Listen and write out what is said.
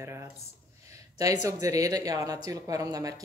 Eruit. Dat is ook de reden, ja, natuurlijk waarom dat Mark.